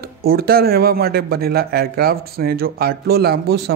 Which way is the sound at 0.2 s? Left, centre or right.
Right.